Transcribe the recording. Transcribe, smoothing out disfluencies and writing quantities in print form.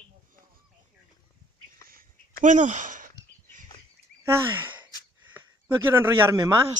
Bueno, ay, no quiero enrollarme más.